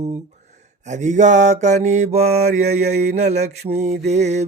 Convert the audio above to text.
అదిగాక నీ భార్య అయిన లక్ష్మీదేవి.